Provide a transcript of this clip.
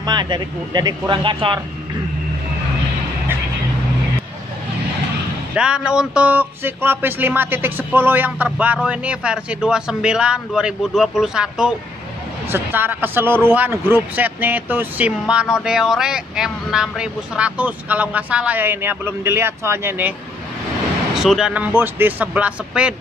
Jadi kurang gacor. Dan untuk Cyclopis 5.10 yang terbaru ini versi 29 2021, secara keseluruhan grup setnya itu Shimano Deore M6100 kalau nggak salah ya ini ya, belum dilihat soalnya nih. Sudah nembus di 11 speed.